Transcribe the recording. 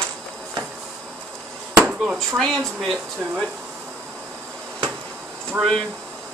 We're going to transmit to it through